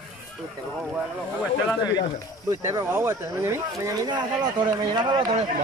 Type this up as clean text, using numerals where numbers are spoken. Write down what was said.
Mbytépe oguete la negrito. Mbytépe oguete. Mañami, mañamína Salvatore, mañamína Salvatore.